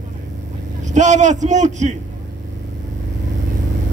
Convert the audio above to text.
Šta vas muči?